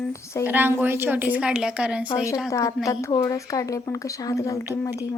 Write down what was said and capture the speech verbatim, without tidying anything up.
सई रांगोळी छोटीच काढल्या कारण सई पाहू शकता, आता राखत नाही. थोडंच काढले, पण कशा हात घालते मधी.